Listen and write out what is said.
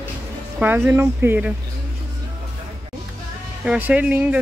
Quase não pira. Eu achei linda.